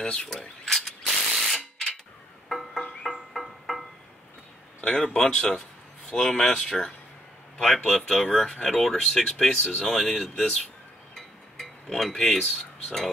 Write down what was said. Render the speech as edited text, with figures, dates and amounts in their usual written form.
This way. So I got a bunch of Flowmaster pipe left over. I had ordered 6 pieces. I only needed this one piece, so